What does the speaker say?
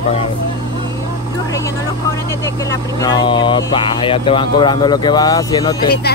pagado. Los rellenos los cobran desde que la primera vez que No, paja, ya te van cobrando lo que vas haciéndote.